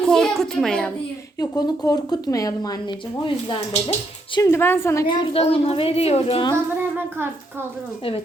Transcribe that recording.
Korkutmayalım. Yok, onu korkutmayalım anneciğim. O yüzden dedim. Şimdi ben sana kürdanını veriyorum. Kürdanları hemen kaldıralım. Evet.